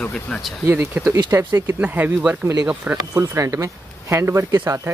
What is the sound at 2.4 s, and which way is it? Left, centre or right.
Speech, right.